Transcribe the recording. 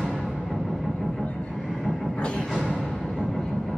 (no speech)